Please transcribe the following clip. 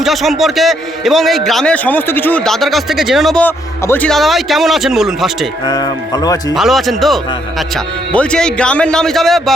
পূজা সম্পর্কে এবং এই গ্রামের সমস্ত কিছু দাদার কাছ থেকে জেনে নেবো। বলছি দাদা ভাই, কেমন আছেন বলুন ফার্স্টে? ভালো আছি। ভালো আছেন তো? হ্যাঁ। আচ্ছা, বলছি এই গ্রামের নাম হিসাবে।